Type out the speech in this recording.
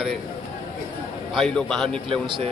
भाई लोग बाहर निकले उनसे।